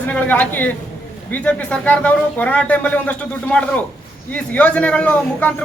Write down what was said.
ಯೋಜನೆಗಳಿಗೆ ಹಾಕಿ ಬಿಜೆಪಿ ಸರ್ಕಾರದವರು ಕೊರೋನಾ ಟೈಮಲ್ಲಿ ಒಂದಷ್ಟು ದುಡ್ಡು ಮಾಡಿದ್ರು. ಈ ಯೋಜನೆಗಳ ಮುಖಾಂತರ.